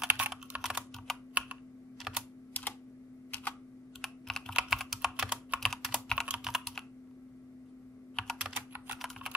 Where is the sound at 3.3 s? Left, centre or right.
Left.